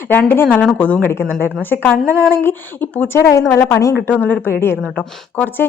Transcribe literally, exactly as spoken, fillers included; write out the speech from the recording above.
രണ്ടിനെയും നല്ലോണം കൊതുകും കടിക്കുന്നുണ്ടായിരുന്നു. പക്ഷേ കണ്ണനാണെങ്കിൽ ഈ പൂച്ചയുടെ കയ്യിൽ നിന്ന് വല്ല പണിയും കിട്ടുമോ എന്നുള്ളൊരു പേടിയായിരുന്നു കേട്ടോ. കുറച്ച്.